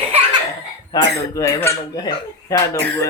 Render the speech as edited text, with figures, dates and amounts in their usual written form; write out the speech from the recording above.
Hia nong guai, hia nong guai, hia nong guai.